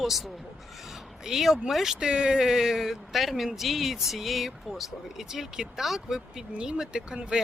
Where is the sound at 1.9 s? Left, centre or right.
Centre.